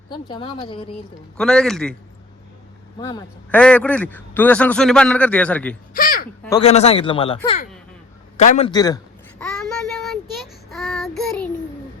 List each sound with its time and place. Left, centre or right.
0.1 s speech: centre
1.4 s a man's voice: centre
3.0 s a man's voice: centre
5.9 s a sound: left
6.6 s speech: centre
9.4 s child singing: centre